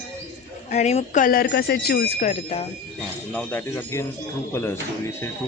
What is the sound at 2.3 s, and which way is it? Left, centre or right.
Speech, left.